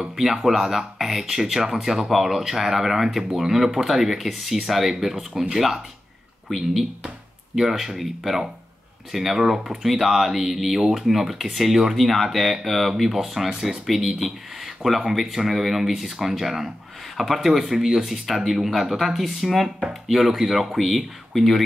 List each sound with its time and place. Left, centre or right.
0.1 s speech: centre